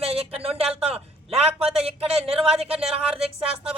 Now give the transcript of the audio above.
ఇక్కడ నుండి వెళ్తాం, లేకపోతే ఇక్కడే నిరవాధిక నిరాహార దీక్ష చేస్తాం.